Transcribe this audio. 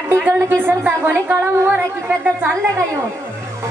करण की श्रद्धा कोनी, काला मुंह की पैदल चाल लेगा यो।